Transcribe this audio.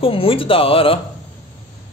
Ficou muito da hora, ó.